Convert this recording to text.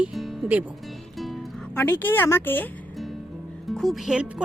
দেব। অনেকেই আমাকে খুব হেল্প।